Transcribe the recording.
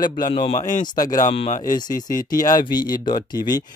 Ali bula n nooma Instagram, active.tv.